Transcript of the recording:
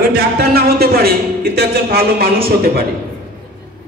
আমি ডাক্তার না হতে পারি, কিন্তু একজন ভালো মানুষ হতে পারি।